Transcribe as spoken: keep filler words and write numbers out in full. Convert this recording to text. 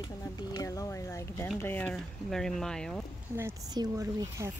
Gonna be yellow. I like them. They are very mild. Let's see what we have.